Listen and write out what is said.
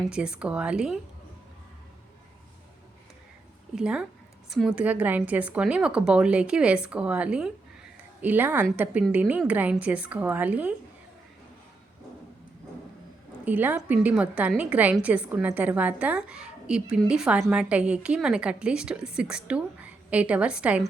చేసుకోవాలి. ఇలా స్మూత్గా గ్రైండ్ చేసుకొని ఒక బౌల్లోకి వేసుకోవాలి. ఇలా అంత పిండిని గ్రైండ్ చేసుకోవాలి. ఇలా పిండి మొత్తాన్ని గ్రైండ్ చేసుకున్న తర్వాత ఈ పిండి ఫార్మాట్ అయ్యేకి మనకు at least 6 to 8 hours time.